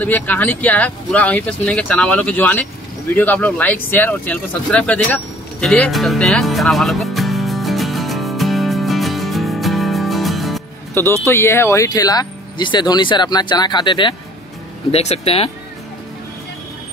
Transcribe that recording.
तो ये कहानी क्या है पूरा वहीं पे सुनेंगे चना वालों के जुबानी। वीडियो को आप लोग लाइक, शेयर और चैनल को सब्सक्राइब कर देगा। चलिए चलते हैं चना वालों को। तो दोस्तों ये है वही ठेला जिससे धोनी सर अपना चना खाते थे, देख सकते हैं।